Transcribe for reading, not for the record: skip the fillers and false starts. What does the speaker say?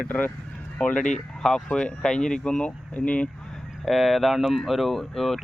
Metre already half കഴിഞ്ഞിരിക്കുന്നു. ഇനി ഏതാണ്ടും ഒരു